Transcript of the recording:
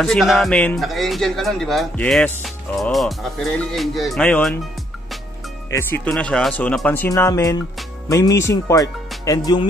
Pansin namin. Naka-angel ka nun, di ba? Yes. Oo. Naka-Pirelli Angel. Ngayon, SC2 na siya. So, napansin namin, may missing part. And yung